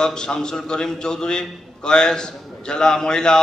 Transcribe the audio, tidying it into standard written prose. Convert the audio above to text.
শামসুল করিম চৌধুরী কয়েস, জেলা মহিলা।